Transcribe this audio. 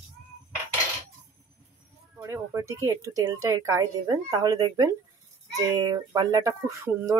পরে ওপর দিকে একটু তেলটা এর গায়ে দেবেন, তাহলে দেখবেন যে বাল্লাটা খুব সুন্দর।